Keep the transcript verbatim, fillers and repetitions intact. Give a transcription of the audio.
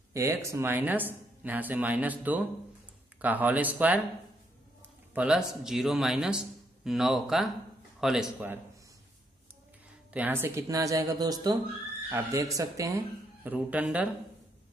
X minus यहाँ से minus दो का whole square plus zero minus नौ का होल स्क्वायर। तो यहाँ से कितना आ जाएगा दोस्तों, आप देख सकते हैं रूट अंडर।